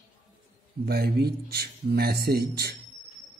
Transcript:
By which message.